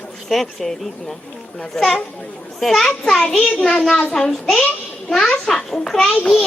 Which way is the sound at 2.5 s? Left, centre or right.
Centre.